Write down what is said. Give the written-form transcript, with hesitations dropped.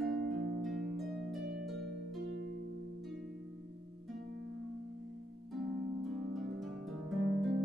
(no speech)